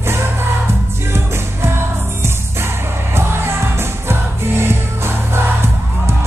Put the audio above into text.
About you now. Boy, I don't give a fuck.